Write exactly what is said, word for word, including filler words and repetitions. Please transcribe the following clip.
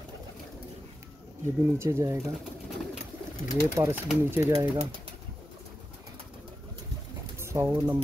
ये भी नीचे जाएगा, ये पर्स भी नीचे जाएगा। सौ नंबर।